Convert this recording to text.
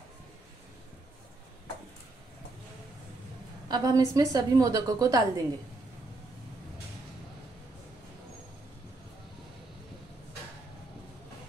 अब हम इसमें सभी मोदकों को डाल देंगे।